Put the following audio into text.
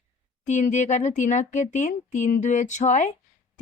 3 দিয়ে কাটলে 3 একে 3, 3 দুয়ে 6।